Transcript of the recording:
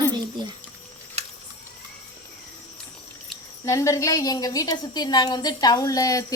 நண்பர்களே, எங்கள் வீட்டை சுற்றி நாங்கள் வந்து டவுனில்.